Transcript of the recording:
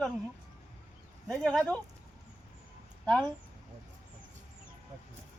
કરું છું, નહીં દેખાતું તાણ?